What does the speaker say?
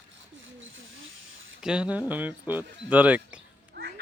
কেন আমি ধরেক।